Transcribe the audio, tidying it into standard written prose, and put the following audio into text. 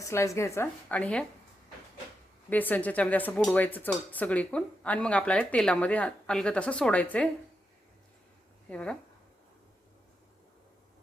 Slice घ्यायचा आणि हे बेसनच्या त्याच्यामध्ये असं बुडवायचं सगळीकून आणि मग आपल्याला तेलामध्ये अलगद असं सोडायचं. हे बघा.